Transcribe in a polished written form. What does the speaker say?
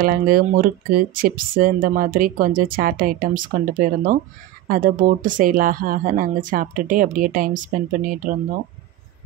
கிழங்கு, முறுக்கு, சிப்ஸு இந்த மாதிரி கொஞ்சம் சாட் ஐட்டம்ஸ் கொண்டு போயிருந்தோம். அதை போட்டு சேல் ஆக ஆக நாங்கள் சாப்பிட்டுட்டே அப்படியே டைம் ஸ்பெண்ட் பண்ணிகிட்டு இருந்தோம்.